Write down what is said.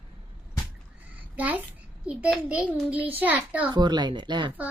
Guys, ഇതെന്റെ English ആട്ടോ. 4 line അല്ലേ?